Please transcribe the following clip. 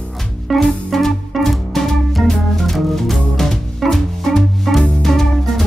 (no speech)